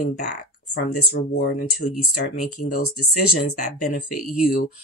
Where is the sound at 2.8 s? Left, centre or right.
Left.